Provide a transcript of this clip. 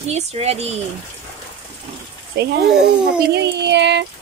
He's ready. Say hi. Happy New Year!